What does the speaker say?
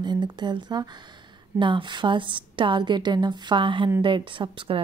ఎందుకు తెలుసా? నా ఫస్ట్ టార్గెట్ అయిన 500 సబ్స్క్రైబ్.